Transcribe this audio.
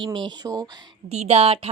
মেসো, দিদা।